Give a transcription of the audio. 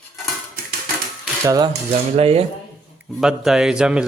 ચાલો જમી લઈએ બધા, એ જમી.